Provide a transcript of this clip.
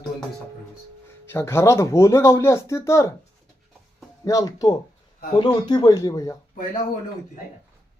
2 दिवसापूर्वीच. ह्या घरात होलं गावली असती तर मी आलतो. होलं होती पहिली भैया. पहिला होलं होती.